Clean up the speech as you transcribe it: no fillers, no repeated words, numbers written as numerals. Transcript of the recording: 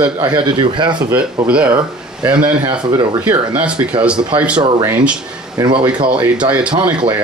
That I had to do half of it over there and then half of it over here, and that's because the pipes are arranged in what we call a diatonic layout.